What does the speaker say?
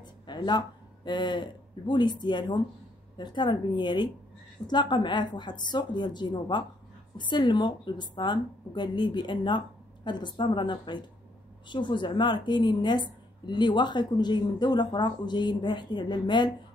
على البوليس ديالهم الكارابينيري، وتلاقى معاه في واحد السوق ديال جينوفا وسلموا البسطام وقال لي بان هذا البسطام رانا لقيته. شوفوا زعما راه كاينين الناس اللي واخا يكونوا جايين من دولة أخرى وجايين باحثين على المال.